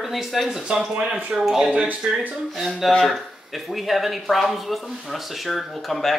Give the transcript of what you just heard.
These things at some point, I'm sure we'll get to experience them. And sure. If we have any problems with them, rest assured we'll come back.